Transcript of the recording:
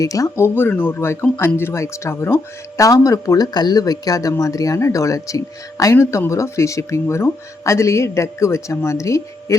ஒவ்வொரு 100 ரூபாய்க்கும் 5 ரூபாய் எக்ஸ்ட்ரா வரும். தாமரைப்பூவில் கல் வைக்காத மாதிரியான டாலர் செயின் 550 ரூபா ஃப்ரீ ஷிப்பிங் வரும். அதுலேயே டக்கு வச்ச மாதிரி.